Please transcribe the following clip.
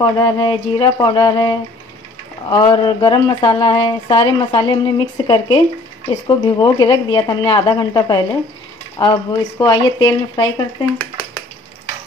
Powder है, जीरा powder है और गरम मसाला है। सारे मसाले हमने मिक्स करके इसको भिगो के रख दिया था हमने आधा घंटा पहले। अब इसको आइए तेल में फ्राई करते हैं।